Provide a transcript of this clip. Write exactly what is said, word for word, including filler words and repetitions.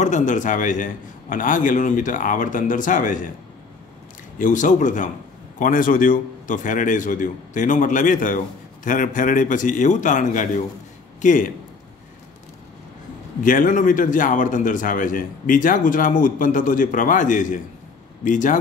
આવર્તન દર્શાવે છે અને આ ગેલ્વેનોમીટર આવર્તન દર્શાવે છે એવું સૌ પ્રથમ કોને શોધ્યું? તો ફેરેડે શોધ્યું. તો એનો મતલબ એ થયો, ફેરેડે પછી એવું તારણ કાઢ્યું કે ગેલ્વેનોમીટર જે આવર્તન દર્શાવે છે, બીજા ગૂંચળામાં ઉત્પન્ન થતો જે પ્રવાહ જે છે, બીજા.